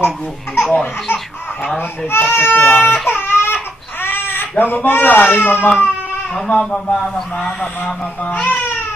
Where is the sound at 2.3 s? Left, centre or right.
Left.